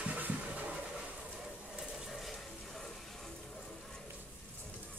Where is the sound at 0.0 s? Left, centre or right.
Right.